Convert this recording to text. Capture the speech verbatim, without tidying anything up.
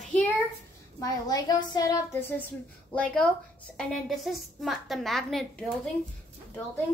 Here, my Lego setup. This is Lego, and then this is my, the magnet building building.